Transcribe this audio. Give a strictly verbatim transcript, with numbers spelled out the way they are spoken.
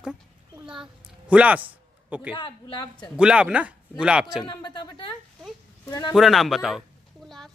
गुलाब। Hulas, okay. गुलाब, गुलाब चंद। गुलाब ना, गुलाब चंद। नाम बताओ बेटा, पूरा नाम। पूरा नाम बताओ। गुलाब।